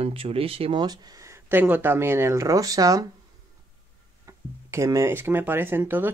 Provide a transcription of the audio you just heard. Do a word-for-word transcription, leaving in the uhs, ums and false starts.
Chulísimos. Tengo también el rosa, que me, es que me parecen todos.